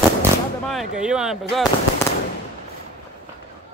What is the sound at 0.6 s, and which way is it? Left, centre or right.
Speech, centre.